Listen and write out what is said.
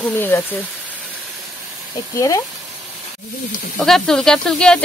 ঘুমিয়ে গেছে। এ কে রে? ও ক্যাপসুল, ক্যাপসুল কি আছে?